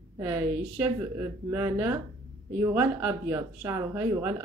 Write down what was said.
Icab, bmeɛna yuɣal أبيض، شعرها yuɣal.